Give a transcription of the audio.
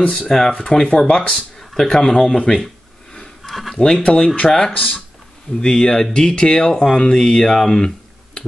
For 24 bucks, they're coming home with me. Link to link tracks. The detail on the